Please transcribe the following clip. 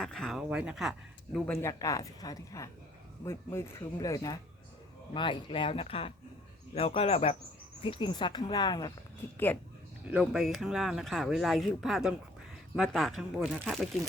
ขาวเอาไว้นะคะ ดูบรรยากาศสิคะนี่ค่ะ มืดมืดครึ้มเลยนะ มาอีกแล้วนะคะ เราก็แบบที่จริงซักข้างล่างนะขี้เกียจลงไปข้างล่างนะคะ เวลาหิ้วผ้าต้อง มาตากข้างบนนะคะ ไปกิน